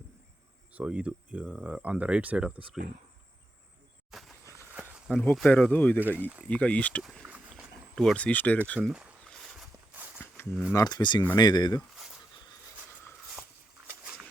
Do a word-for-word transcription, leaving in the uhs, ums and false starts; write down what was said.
So ಇದು on the right side of the screen. ನಾನು ಹೋಗ್ತಾ ಇರೋದು ಇದೀಗ ಈಗ east, towards east direction. North facing ಮನೆ ಇದೆ ಇದು.